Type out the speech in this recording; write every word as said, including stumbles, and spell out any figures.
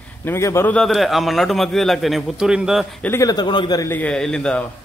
ನಿಮಗೆ ಬರುವುದಾದ್ರೆ ಆ ನಡು ಮಧ್ಯದಲ್ಲಿ ಆಗ್ತದೆ. ನೀವು ಪುತ್ತೂರಿಂದ ಎಲ್ಲಿಗೆಲ್ಲ ತಗೊಂಡು ಹೋಗಿದ್ದಾರೆ ಇಲ್ಲಿಗೆ, ಇಲ್ಲಿಂದ?